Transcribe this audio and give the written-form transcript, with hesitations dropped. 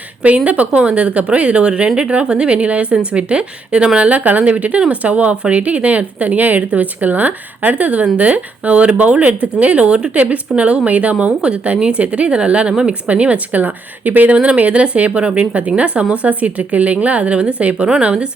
இப்போ இந்த பக்கம் வந்ததுக்கப்புறம் இதில் ஒரு 2 ட்ராப் வந்து வெனிலா எசன்ஸ் விட்டு இதை நம்ம நல்லா கலந்து விட்டுட்டு நம்ம ஸ்டவ் ஆஃப் பண்ணிவிட்டு இதை எடுத்து தனியாக எடுத்து வச்சுக்கலாம். அடுத்தது வந்து ஒரு பவுல் எடுத்துக்கோங்க. இதில் 1 டேபிள் ஸ்பூன் அளவு மைதா மாவும் கொஞ்சம் தண்ணியும் சேர்த்துட்டு இதை நல்லா நம்ம மிக்ஸ் பண்ணி வச்சுக்கலாம். இப்போ இதை வந்து நம்ம எதில் செய்ய போகிறோம் அப்படின்னு பார்த்தீங்கன்னா சமோசா சீட் இருக்குது இல்லைங்களா, அதில் வந்து செய்ய போகிறோம். நான் வந்து